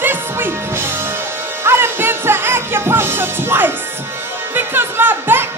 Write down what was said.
This week, I done been to acupuncture twice because my back